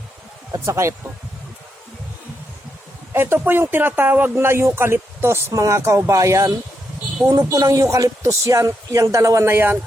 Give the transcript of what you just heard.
At saka ito. Ito po yung tinatawag na eucalyptus, mga kaubayan. Puno po ng eucalyptus yan, yung dalawa na yan.